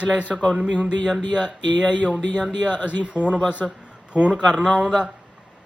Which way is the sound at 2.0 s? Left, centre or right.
Right.